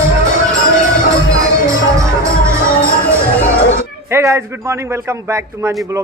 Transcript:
Hey guys, good morning, welcome back to my new vlog.